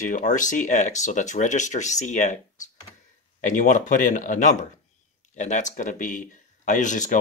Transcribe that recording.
To RCX, so that's register CX, and you want to put in a number, and that's going to be, I usually just go